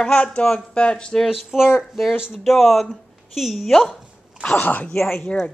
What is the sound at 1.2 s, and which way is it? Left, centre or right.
Speech, centre.